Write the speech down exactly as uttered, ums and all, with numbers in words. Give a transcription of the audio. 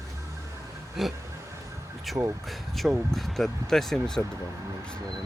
Choke, Choke Т сімдесят два, одним словом.